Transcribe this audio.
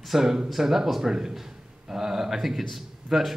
So that was brilliant. I think it's virtually